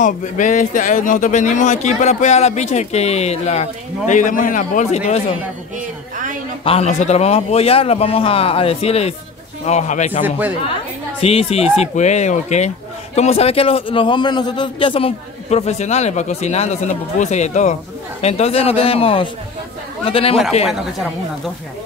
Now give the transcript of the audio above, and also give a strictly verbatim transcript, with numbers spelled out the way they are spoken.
Ve, este, nosotros venimos aquí para apoyar a las bichas que la, le ayudemos en la bolsa y todo eso. Ah, nosotros las vamos a apoyar, las vamos a, a decirles. Vamos a ver cómo. Si se puede. Sí, sí, sí pueden o qué. Como sabes que los, los hombres nosotros ya somos profesionales para cocinando, haciendo pupusas y de todo. Entonces no tenemos, no tenemos que... Bueno, bueno que echáramos unas dos, fíjate.